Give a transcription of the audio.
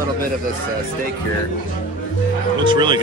Little bit of this steak here. Looks really good.